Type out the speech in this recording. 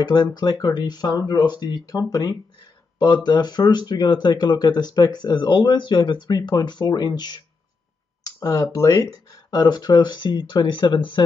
Glenn Klecker, the founder of the company. But first we're gonna take a look at the specs as always. You have a 3.4 inch blade out of 12C27